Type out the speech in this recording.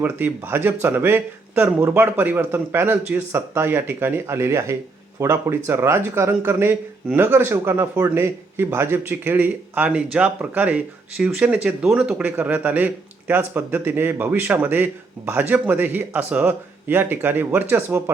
वरती भाजपचा नव्हे तर मुरबाड परिवर्तन पॅनलची सत्ता या ठिकाणी आलेली आहे. फोडाफोडीचं राजकारण करणे, नगरसेवकांना फोडणे ही भाजपची खेळी आणि ज्या प्रकारे शिवसेनेचे दोन तुकडे करण्यात आले, त्याच पद्धतीने भविष्यामध्ये भाजपमध्येही असं या ठिकाणी वर्चस्व.